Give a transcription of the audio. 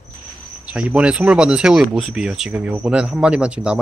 자, 이번에 선물 받은 새우의 모습이에요. 지금 요거는 한 마리만 지금 남아.